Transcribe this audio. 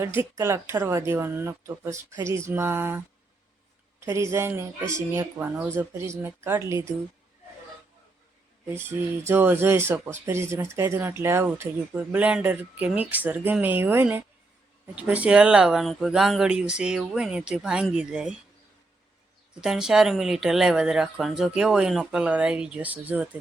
અડધી કલાક ઠરવા દેવાનું, નકર તો પછી ફ્રીજમાં ઠરી જાય ને પછી મેકવાનું. હવે જો ફ્રીજમાં કાઢી લીધું, પછી જોઈ શકો, ફ્રીજમાં કાઢ્યું એટલે આવું થઈ ગયું. કોઈ બ્લેન્ડર કે મિક્સર ગમે એ હોય ને, પછી હલાવવાનું. કોઈ ગાંગડિયું છે એવું હોય ને તો ભાંગી જાય. તો 3-4 મિનિટ હલાવ્યા જ રાખવાનું. જો કેવો એનો કલર આવી ગયો છે, જો.